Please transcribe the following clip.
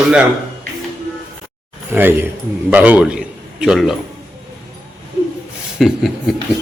বললাম, এই যে বাহুবলী চলল।